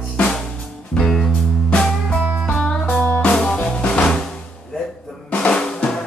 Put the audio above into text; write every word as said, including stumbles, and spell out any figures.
Let the midnight.